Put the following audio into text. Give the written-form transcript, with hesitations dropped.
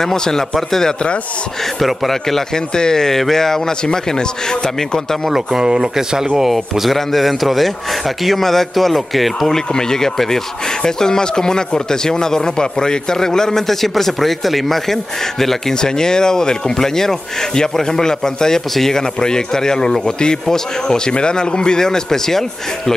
Tenemos en la parte de atrás, pero para que la gente vea unas imágenes. También contamos lo que es algo pues grande dentro de. Aquí yo me adapto a lo que el público me llegue a pedir. Esto es más como una cortesía, un adorno para proyectar. Regularmente siempre se proyecta la imagen de la quinceañera o del cumpleañero. Ya por ejemplo en la pantalla pues se llegan a proyectar ya los logotipos, o si me dan algún video en especial, lo